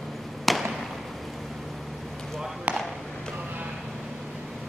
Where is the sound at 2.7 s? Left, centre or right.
Right.